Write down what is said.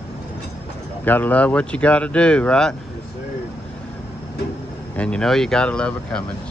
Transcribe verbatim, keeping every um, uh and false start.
Gotta love what you gotta do, right? Yes, sir. And you know you gotta love a Cummins.